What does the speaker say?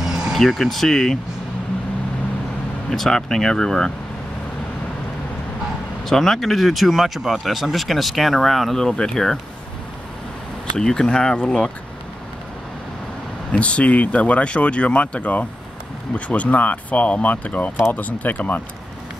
You can see it's happening everywhere. So I'm not going to do too much about this. I'm just going to scan around a little bit here so you can have a look and see that what I showed you a month ago, which was not fall a month ago. Fall doesn't take a month.